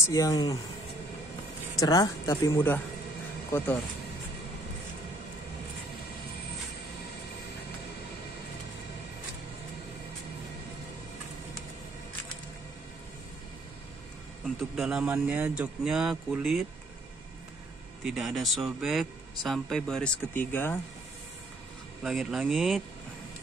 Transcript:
Yang cerah tapi mudah kotor. Untuk dalamannya, joknya kulit, tidak ada sobek sampai baris ketiga, langit-langit.